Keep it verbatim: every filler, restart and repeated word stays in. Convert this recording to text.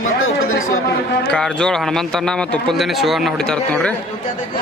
ಕಾರಜೋಳ ಹನುಮಂತಣ್ಣ ಮತ್ತು ಉಪ್ಪಲ್ದೇನಿ ಶಿವಣ್ಣ ಹೊಡಿತಾರತ್ ನೋಡ್ರಿ.